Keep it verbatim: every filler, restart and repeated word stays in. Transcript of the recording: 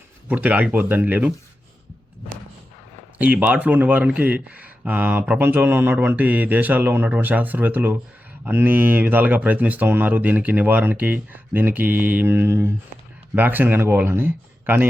పూర్తిగా ఆగిపోద్దని లేదు. ఈ బర్డ్ ఫ్లూ నివారణకి ఆ, ప్రపంచంలో ఉన్నటువంటి దేశాల్లో ఉన్నటువంటి శాస్త్రవేత్తలు అన్ని విధాలుగా ప్రయత్నిస్తూ ఉన్నారు, దీనికి నివారణకి, దీనికి మ్, వ్యాక్సిన్ కనుక్కోవాలని. కానీ.